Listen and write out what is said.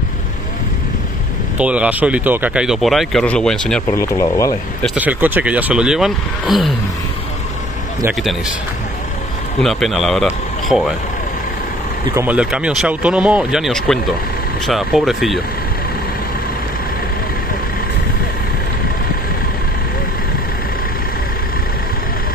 Todo el gasoil y todo que ha caído por ahí, que ahora os lo voy a enseñar por el otro lado, ¿vale? Este es el coche que ya se lo llevan. Y aquí tenéis. Una pena, la verdad. Joder. Y como el del camión sea autónomo, ya ni os cuento. O sea, pobrecillo.